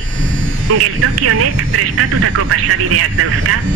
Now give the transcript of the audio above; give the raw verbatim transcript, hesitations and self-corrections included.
Geltoki honek prestatutako pasabideak dauzka.